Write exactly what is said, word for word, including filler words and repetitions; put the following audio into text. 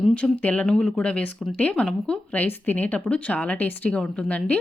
కొంచెం తెల్ల నువ్వులు కూడా వేసుకుంటే మనకు రైస్ తినేటప్పుడు చాలా టేస్టీగా ఉంటుందండి.